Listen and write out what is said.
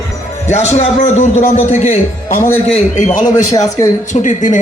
যে আসলে আপনারা দূর দূরান্ত থেকে আমাদেরকে এই ভালোবেসে আজকে ছুটির দিনে।